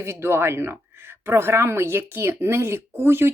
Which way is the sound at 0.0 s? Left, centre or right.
Right.